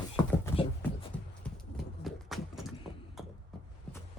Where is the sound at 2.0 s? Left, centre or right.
Centre.